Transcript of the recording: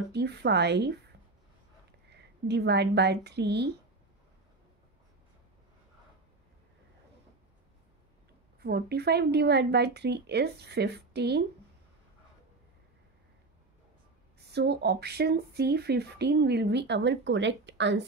45 divided by 3. 45 divided by 3 is 15. So option C 15 will be our correct answer.